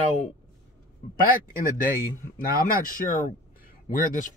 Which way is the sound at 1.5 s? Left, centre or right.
Left.